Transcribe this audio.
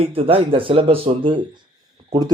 தான் இந்த சிலபஸ் வந்து கொடுத்து.